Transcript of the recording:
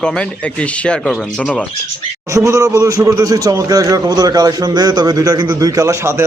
Comment, একটি share করবেন। ধন্যবাদ। দর্শক বন্ধুরা, প্রথমে শুরু করতেছি চমৎকার একটা কবুতরের কালেকশন দিয়ে। তবে দুইটা কিন্তু দুই কালার, সাথে।